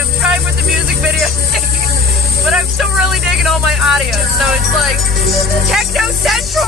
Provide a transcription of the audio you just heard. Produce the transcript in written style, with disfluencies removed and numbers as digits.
I'm trying with the music video thing, but I'm still really digging all my audio. So it's like Techno Central.